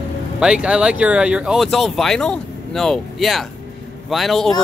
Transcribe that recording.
Mike, I like your, oh, it's all vinyl? No, yeah. Vinyl over